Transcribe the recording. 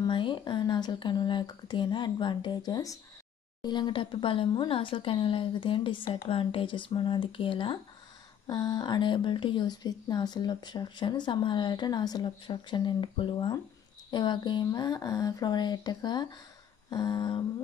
තමයි නාසල් කැනුලා එකක තියෙන ඇඩ්වාන්ටේජස්. ඊළඟට අපි බලමු නාසල් කැනුලා එකක තියෙන ඩිස්ඇඩ්වාන්ටේජස් මොනවද කියලා. Unable to use with nasal obstruction. සමහර අයට nasal obstruction එන්න පුළුවන්. ඒ වගේම ෆ්ලෝ රේට් එක.